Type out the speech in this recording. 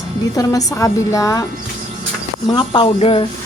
Dito naman sa kabila, mga powder.